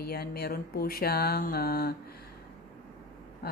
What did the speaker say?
Ayan, meron po siyang